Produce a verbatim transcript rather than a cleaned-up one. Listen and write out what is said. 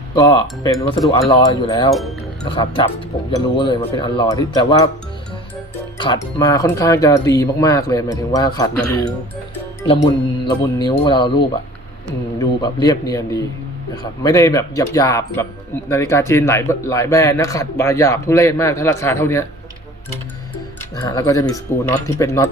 ก็เป็นวัสดุอลลอยอยู่แล้วนะครับ จับผมจะรู้เลยมันเป็นอลลอยที่แต่ว่า ขัดมาค่อนข้างจะดีมากๆเลยหมายถึงว่าขัดมาดู ละมุนละมุนนิ้วเวลาเราลูบอ่ะอืมดูแบบเรียบเนียนดีนะครับ ไม่ได้แบบหยาบๆแบบนาฬิกาจีนหลายหลายแบรนด์นะขัดมาหยาบทุเรศมากถ้าราคาเท่านี้ นะฮะแล้วก็จะมีสกรูน็อตที่เป็นน็อต